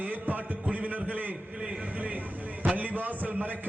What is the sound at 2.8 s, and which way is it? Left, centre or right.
Speech, right.